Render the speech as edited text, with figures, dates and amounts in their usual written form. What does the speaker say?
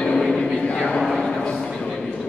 Noi rimettiamo ai nostri debitori.